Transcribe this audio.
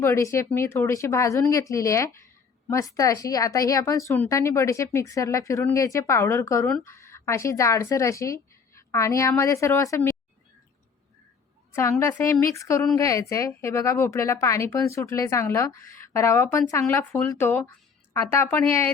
बडीशेप मी थोडीशी भाजून घेतलेली आहे मस्त अशी. आता ही आपण सुंठ आणि बडीशेप मिक्सरला फिरून घ्यायचे पावडर करून, अशी जाडसर अशी. आणि यामध्ये सर्व असं चांगलं असं हे मिक्स करून घ्यायचं आहे. हे बघा, भोपळ्याला पाणी पण सुटले चांगलं, रवा पण चांगला फुलतो. आता आपण हे आहे.